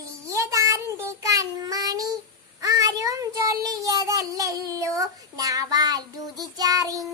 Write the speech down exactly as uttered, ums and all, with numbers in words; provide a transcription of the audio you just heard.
ചൊല്ലിയതാരിന്റെ കൺമണി ആരും ചൊല്ലിയതല്ലല്ലോ, നാവാൽ രുചിച്ചറിഞ്ഞ.